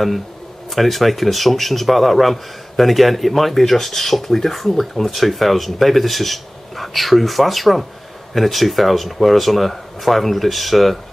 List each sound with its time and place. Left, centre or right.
0.7 s speech: centre